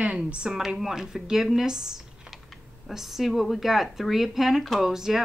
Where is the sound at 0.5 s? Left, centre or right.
Centre.